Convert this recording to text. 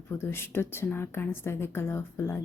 ಎಷ್ಟು ಚೆನ್ನಾಗಿ ಕಾಣಿಸ್ತಾ ಇದೆ, ಕಲರ್ಫುಲ್ ಆಗಿ.